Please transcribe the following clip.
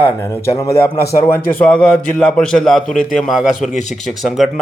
Nano चॅनलमध्ये आपणा सर्वांचे स्वागत. जिल्हा परिषद लातूर येथे मागासवर्गीय शिक्षक संघटना.